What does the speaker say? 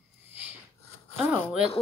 Oh, it